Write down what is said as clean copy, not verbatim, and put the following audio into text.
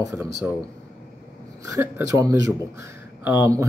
Off of them, so that's why I'm miserable.